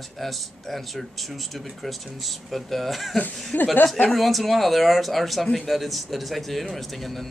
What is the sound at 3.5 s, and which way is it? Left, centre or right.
Speech, left.